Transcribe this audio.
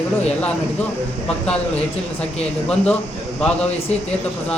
ಎಲ್ಲ ನಡೆದು ಭಕ್ತಾದಿಗಳು ಹೆಚ್ಚಿನ ಸಂಖ್ಯೆಯಲ್ಲಿ ಬಂದು ಭಾಗವಹಿಸಿ ತೀರ್ಥ ಪ್ರಸಾದ.